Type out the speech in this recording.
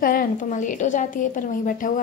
कारण अनुपमा लेट हो जाती है, पर वहीं बैठा हुआ।